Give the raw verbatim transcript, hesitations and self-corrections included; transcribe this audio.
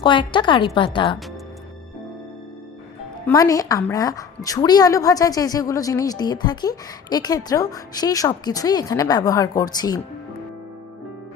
কয়েকটা কারি পাতা। মানে আমরা ঝুরি আলু ভাজা যে যেগুলো জিনিস দিয়ে থাকি, এক্ষেত্রেও সেই সব কিছুই এখানে ব্যবহার করছি।